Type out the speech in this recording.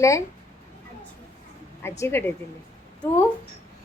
आजीकडे दिले. तू?